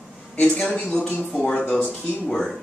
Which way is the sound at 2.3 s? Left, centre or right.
Centre.